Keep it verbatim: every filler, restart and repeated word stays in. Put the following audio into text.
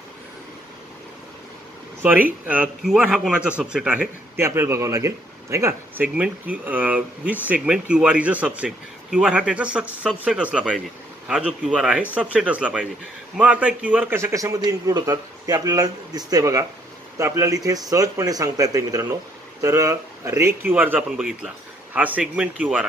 Sorry, Q R हा कोणाचा subset आहे ते आपल्याला बघावं लागेल, नाही का? Segment Q, which segment Q R is a subset? Q R हा त्याचा सबसेट असला पाहिजे. हा जो क्यू आर आहे, सबसेट असला पाहिजे. मग आता क्यू आर कशा कशामध्ये इन्क्लूड होतात ते आपल्याला दिसतंय बघा. तर आपल्याला इथे सहजपणे सांगता येते मित्रांनो. तर रे क्यू आर जर आपण बघितला, हा segment Q R.